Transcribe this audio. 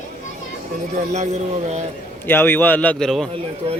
ಒಂದು ಜೊತೆ ಎಲ್ಲ ಆಗಿರುವಾಗ. ಯಾವ ಇವ ಅಲ್ಲಾಗ್ದಿರವು? ಅಲ್ಲ.